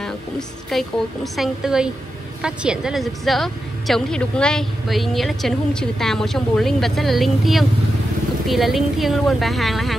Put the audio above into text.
Cũng cây cối cũng xanh tươi, phát triển rất là rực rỡ. Trống thì đục nghê với ý nghĩa là trấn hung trừ tà, một trong bốn linh vật rất là linh thiêng, cực kỳ là linh thiêng luôn. Và hàng là hàng.